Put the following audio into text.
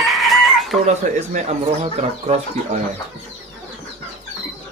थोड़ा सा इसमें अमरोहा क्रॉस भी आया है।